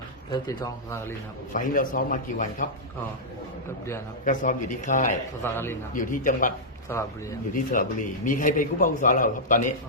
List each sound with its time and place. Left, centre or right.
0.3 s speech: centre
1.5 s a man's voice: left
4.9 s a man's voice: left
5.4 s speech: centre
5.9 s a man's voice: left
6.9 s speech: centre
7.5 s a man's voice: left